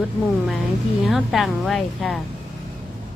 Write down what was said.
ดมุ่งหมายที่เฮาตั้งไว้ค่ะ